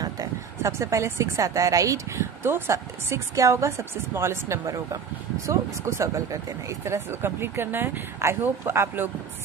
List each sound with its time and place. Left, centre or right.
0.6 s speech: right